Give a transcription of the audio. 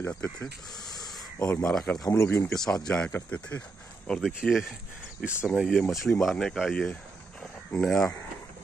जाते थे और मारा करते, हम लोग भी उनके साथ जाया करते थे। और देखिए इस समय ये मछली मारने का ये नया।